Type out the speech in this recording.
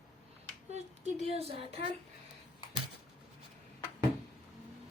Gidiyor zaten.